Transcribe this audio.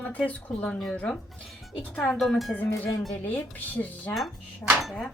Domates kullanıyorum. 2 tane domatesimi rendeleyip pişireceğim. Şöyle.